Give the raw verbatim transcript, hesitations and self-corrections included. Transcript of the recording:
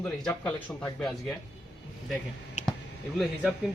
হিজাব কালেকশন থাকবে আজকে। দেখেন, এগুলো হিজাব কিন্তু।